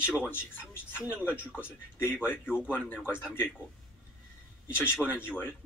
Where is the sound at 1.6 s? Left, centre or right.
Left.